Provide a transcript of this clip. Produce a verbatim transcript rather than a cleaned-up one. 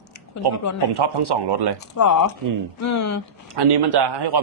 คุณ ผม ชอบรสไหน ผมชอบทั้งสองรสเลย หรอ อืม อืม อันนี้มันจะให้ความ